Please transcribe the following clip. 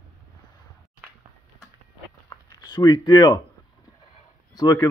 Sweet deal. It's looking